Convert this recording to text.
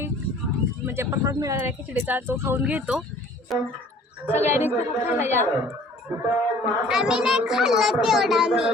म्हणजे प्रसाद मिळाला खिचडीचा, तो खाऊन घेतो. सगळ्यांनी प्रसाद खायला या. आम्ही नाही खाल्लं तेवढा मी.